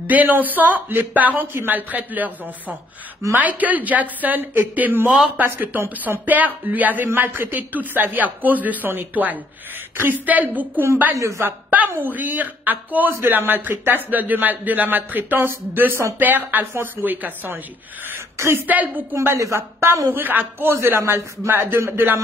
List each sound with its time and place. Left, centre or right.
0.0 s a woman's voice: right
3.3 s a woman's voice: right
11.1 s speech: right
11.4 s a woman's voice: right
18.7 s a woman's voice: right
19.3 s speech: right
20.1 s speech: right
20.7 s speech: right